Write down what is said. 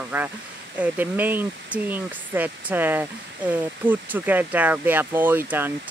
The main things that put together the avoidant.